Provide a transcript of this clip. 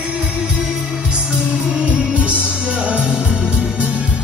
算不啥。